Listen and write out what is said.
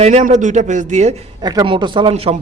লাইনে আমরা দুইটা ফেজ দিয়ে একটা মোটর চালান সম্ভব।